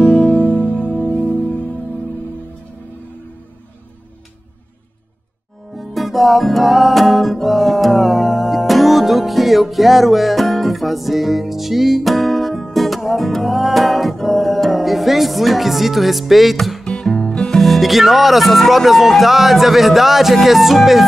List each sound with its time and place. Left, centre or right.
0.0 s music: left
5.8 s music: centre
16.8 s music: left
17.6 s speech: centre